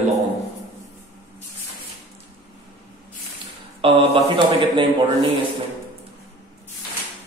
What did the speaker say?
Lawn. बाकी topic इतने important नहीं है इसमें।